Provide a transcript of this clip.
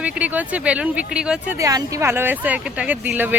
বিক্রি করছে, বেলুন বিক্রি করছে, দিয়ে আন্টি ভালোবেসে এটাকে দিল।